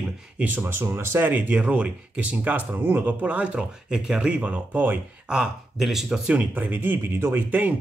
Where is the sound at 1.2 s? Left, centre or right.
Right.